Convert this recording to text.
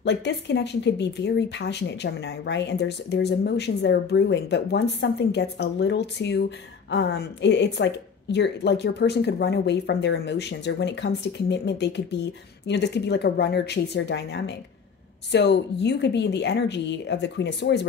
Like this connection could be very passionate, Gemini, right? And there's emotions that are brewing, but once something gets a little too, it's like your person could run away from their emotions, or when it comes to commitment, they could be, you know, this could be like a runner chaser dynamic. So you could be in the energy of the Queen of Swords where